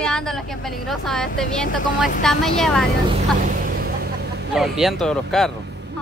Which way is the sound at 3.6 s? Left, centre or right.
Right.